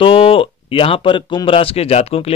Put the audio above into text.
तो यहाँ पर कुंभ राशि के जातकों के लिए।